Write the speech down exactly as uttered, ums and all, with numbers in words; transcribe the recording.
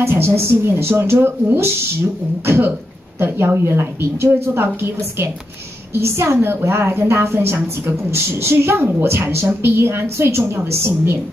产生信念的时候，你就会无时无刻的邀约来宾，就会做到 give scan。以下呢，我要来跟大家分享几个故事，是让我产生 B N I 最重要的信念。